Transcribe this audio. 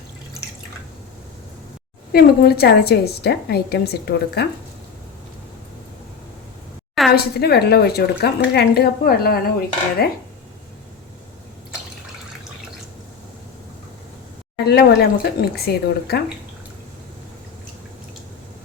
ഇനി നമുക്ക് നമ്മൾ ചതച്ച് വെച്ചിട്ട് ഐറ്റംസ് ഇട്ട് കൊടുക്കാം. ആവശ്യത്തിന് വെള്ളം ഒഴിച്ചു കൊടുക്കാം. ഒരു 2 കപ്പ് വെള്ളമാണ് ഒഴിക്കുന്നത്. നല്ലപോലെ നമുക്ക് മിക്സ് ചെയ്ത് കൊടുക്കാം.